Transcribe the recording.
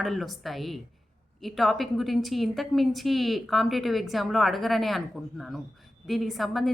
వస్తాయి. ఈ టాపిక్ గురించి ఇంతకు మించి కాంపిటేటివ్ ఎగ్జామ్లో అడగరనే అనుకుంటున్నాను. దీనికి సంబంధించి.